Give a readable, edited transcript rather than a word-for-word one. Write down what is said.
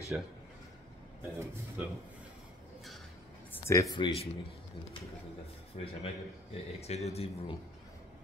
So, stay fridge mi. Fridge, I make executive room.